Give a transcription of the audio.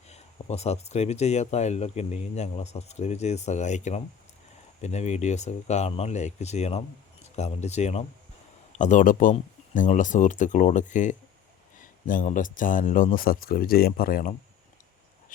അപ്പോൾ സബ്സ്ക്രൈബ് ചെയ്യാത്ത ആരെങ്കിലുമൊക്കെ ഉണ്ടെങ്കിൽ ഞങ്ങളെ സബ്സ്ക്രൈബ് ചെയ്ത് സഹായിക്കണം. പിന്നെ വീഡിയോസൊക്കെ കാണണം, ലൈക്ക് ചെയ്യണം, കമൻറ്റ് ചെയ്യണം. അതോടൊപ്പം നിങ്ങളുടെ സുഹൃത്തുക്കളോടൊക്കെ ഞങ്ങളുടെ ചാനലൊന്ന് സബ്സ്ക്രൈബ് ചെയ്യാൻ പറയണം.